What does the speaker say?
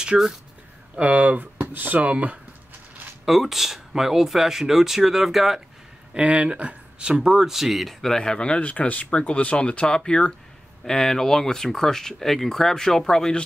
Mixture of some oats, my old-fashioned oats here that I've got, and some birdseed that I have. I'm going to just kind of sprinkle this on the top here, and along with some crushed egg and crab shell, probably just.